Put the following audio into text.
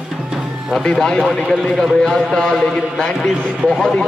अभी दाईं ओर निकलने का प्रयास था, लेकिन मैंटिस बहुत ही।